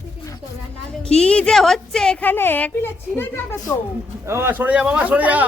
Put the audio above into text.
কি যে হচ্ছে এখানে? ছিঁড়ে যাবে তো। সরে যা বাবা, সরে যা।